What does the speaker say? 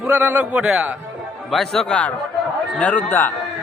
পুরানা লোক বটে ভাই সরকার নেরুদ্দা।